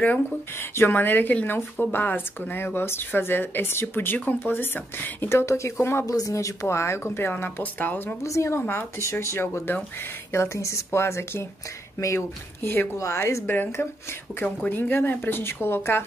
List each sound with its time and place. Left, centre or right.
0.6 s speech: left
5.4 s speech: left
6.0 s a woman's voice: left
8.2 s speech: left
8.5 s speech: left
9.0 s speech: left
12.6 s speech: left
12.9 s a woman's voice: left
14.4 s speech: left
14.8 s speech: left